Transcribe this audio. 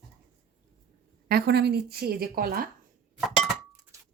এখন আমি নিচ্ছি এই যে কলা।